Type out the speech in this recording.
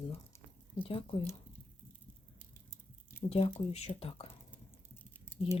Дякую. Дякую, що так. Є.